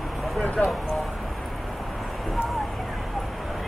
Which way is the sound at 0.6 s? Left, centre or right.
Left.